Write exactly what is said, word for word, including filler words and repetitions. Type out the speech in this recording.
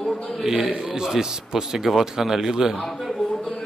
И здесь после Говардхана Лилы.